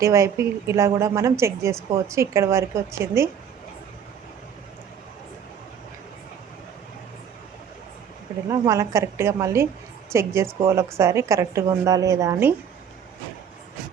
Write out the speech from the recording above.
వైపు ఇలా కూడా మనం చెక్ చేసుకోవచ్చు. ఇక్కడ వరకు వచ్చింది. ఇప్పుడు ఇలా మనం కరెక్ట్గా మళ్ళీ చెక్ చేసుకోవాలి ఒకసారి, కరెక్ట్గా ఉందా లేదా అని.